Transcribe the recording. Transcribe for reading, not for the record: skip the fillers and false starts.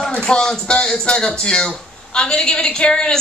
McFarland, it's back up to you. I'm going to give it to Karen.